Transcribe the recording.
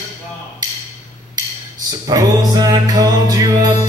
Suppose I called you up.